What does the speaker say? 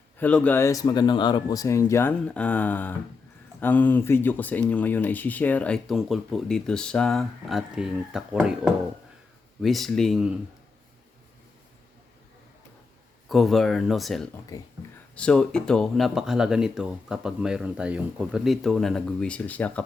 Hello guys, magandang araw po sa inyo dyan. Ang video ko sa inyo ngayon na i-share ay tungkol po dito sa ating takuri o whistling cover nozzle. Okay. So ito, napakahalaga nito kapag mayroon tayong cover dito na nag-whistle siya.